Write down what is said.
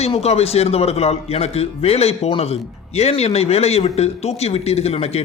அதிமுகவை சேர்ந்தவர்களால் எனக்கு வேலை போனது. ஏன் என்னை வேலையை விட்டு தூக்கி விட்டீர்கள் என.